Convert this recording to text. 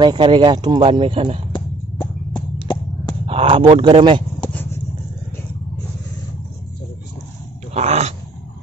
करेगा, तुम बाद में खाना। बहुत गर्म है।